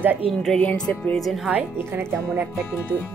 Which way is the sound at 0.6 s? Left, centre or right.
Left.